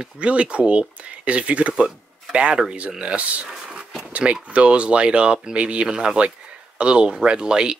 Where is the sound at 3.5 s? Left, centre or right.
Centre.